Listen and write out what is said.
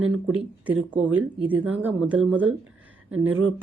குடி திருக்கோவில் இதுதாங்க முதல் முதல் நிறுவ.